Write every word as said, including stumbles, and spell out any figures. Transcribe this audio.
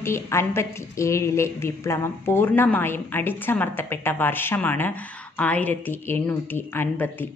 അൻപത്തി ഏഴിലെ വിപ്ലവം പൂർണ്ണമായും അടിച്ചമർത്തപ്പെട്ട വർഷമാണ് ആയിരത്തി എണ്ണൂറ്റി അൻപത്തി.